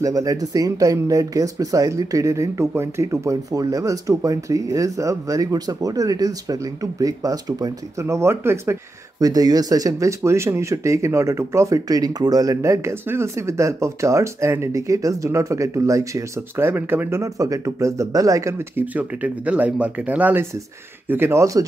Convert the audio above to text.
Level. At the same time, Natgas precisely traded in 2.3, 2.4 levels. 2.3 is a very good support and it is struggling to break past 2.3. So now what to expect with the US session, which position you should take in order to profit trading crude oil and Natgas, we will see with the help of charts and indicators. Do not forget to like, share, subscribe and comment. Do not forget to press the bell icon, which keeps you updated with the live market analysis. You can also